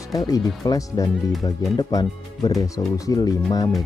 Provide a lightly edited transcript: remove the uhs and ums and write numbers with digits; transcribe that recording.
LED flash dan di bagian depan beresolusi 5